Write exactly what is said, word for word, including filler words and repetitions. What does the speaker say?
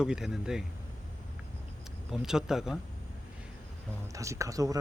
이 되는데 멈췄다가 어, 다시 가속을.